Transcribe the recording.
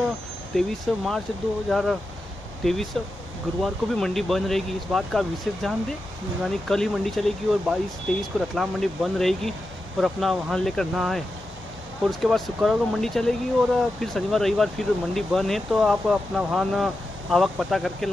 23 मार्च 2023 गुरुवार को भी मंडी बंद रहेगी, इस बात का विशेष ध्यान दें। यानी कल ही मंडी चलेगी और 22-23 को रतलाम मंडी बंद रहेगी और अपना वाहन लेकर ना आए। और उसके बाद शुक्रवार को मंडी चलेगी और फिर शनिवार रविवार फिर मंडी बंद है, तो आप अपना वाहन आवक पता करके।